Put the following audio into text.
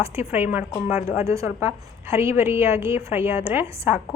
ಜಾಸ್ತಿ ಫ್ರೈ ಮಾಡ್ಕೊಬಾರ್ದು, ಅದು ಸ್ವಲ್ಪ ಹರಿಬರಿಯಾಗಿ ಫ್ರೈ ಆದರೆ ಸಾಕು.